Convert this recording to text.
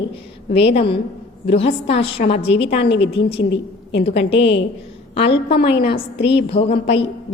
వేదం గృహస్థాశ్రమ జీవితాన్ని విధించింది. ఎందుకంటే అల్పమైన స్త్రీ భోగంపై.